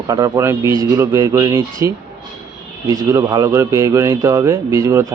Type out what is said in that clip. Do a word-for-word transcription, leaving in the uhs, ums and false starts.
কাটার পর আমি বীজগুলো বের করে নিচ্ছি। বীজগুলো ভালো করে বের করে নিতে হবে। বীজগুলো।